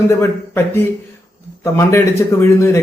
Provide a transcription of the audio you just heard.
പറ്റി മണ്ടയടിച്ചൊക്കെ വീഴുന്നു.